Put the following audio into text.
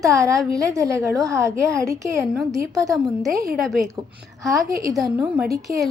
ದಾರ, ವೀಳ್ಯದೆಲೆಗಳು ಹಾಗೆ ಅಡಿಕೆಯನ್ನು ದೀಪದ ಮುಂದೆ ಇಡಬೇಕು. ಹಾಗೆ ಇದನ್ನು ಮಡಿಕೆಯಲ್ಲಿ.